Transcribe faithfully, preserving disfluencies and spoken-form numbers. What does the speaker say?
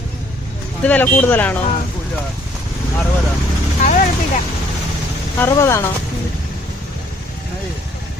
ഇത് വില കൂടുതലാണോ? അറുപതാ. അത് കുഴപ്പമില്ല. അറുപതാണോ?